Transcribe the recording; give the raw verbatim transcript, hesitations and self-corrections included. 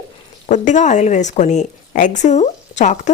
కొద్దిగా ఆయిల్ వేసుకొని ఎగ్స్ చాక్తో.